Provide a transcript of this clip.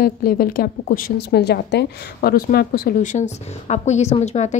Level के आपको questions मिल जाते हैं और उसमें आपको सोल्यूशंस, आपको ये समझ में आता है।